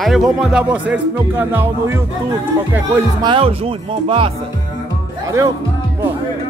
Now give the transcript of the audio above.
Aí eu vou mandar vocês pro meu canal no YouTube. Qualquer coisa, Ismael Júnior, Mombaça. Valeu? Bom.